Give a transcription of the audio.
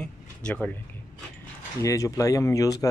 जकड़ लेंगे। ये जो प्लाई हम यूज़ कर